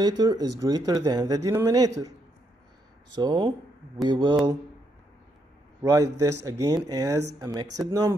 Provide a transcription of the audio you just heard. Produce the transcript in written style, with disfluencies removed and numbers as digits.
Is greater than the denominator. So we will write this again as a mixed number.